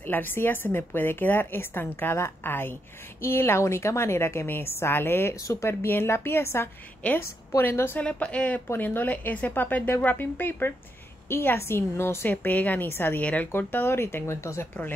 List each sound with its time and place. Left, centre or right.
0.0 s a woman's voice: left
8.0 s a woman's voice: centre; by 14.7 s left